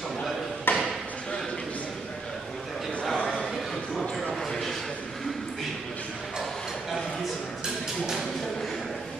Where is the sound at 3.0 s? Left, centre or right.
Centre.